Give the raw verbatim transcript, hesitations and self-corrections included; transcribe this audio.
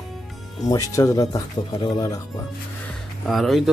Moisture যেটা থাকতে পারে ওলা রাখবা। আর ওই।